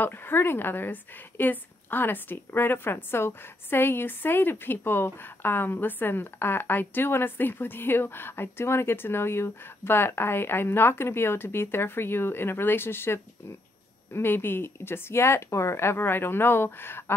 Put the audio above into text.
Hurting others is honesty right up front. So say you say to people, listen, I do want to sleep with you. I do want to get to know you, but I'm not going to be able to be there for you in a relationship, maybe just yet or ever, I don't know.